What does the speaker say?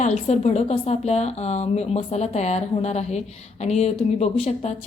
लालसर भडक असा आपला मसाला तयार होणार आहे आणि तुम्ही बघू शकता.